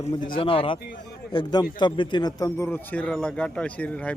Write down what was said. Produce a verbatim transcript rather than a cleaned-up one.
मध्ये जनावर आहात, एकदम तब्येतीनं तंदुरुस्त, शरीराला गाठाळ शरीर आहे.